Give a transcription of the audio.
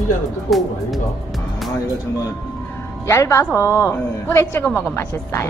피자는 두꺼운 거 아닌가? 아, 이거 정말 얇아서 네. 꿀에 찍어 먹으면 맛있어요.